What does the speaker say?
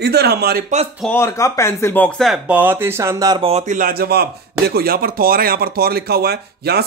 इधर हमारे पास थॉर का पेंसिल बॉक्स है, बहुत ही शानदार, बहुत ही लाजवाब। देखो यहां पर थॉर है, यहां पर थॉर लिखा हुआ है, यहां।